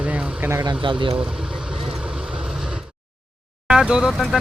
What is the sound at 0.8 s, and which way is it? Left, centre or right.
Speech, right.